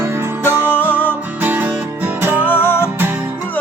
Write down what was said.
Do, do.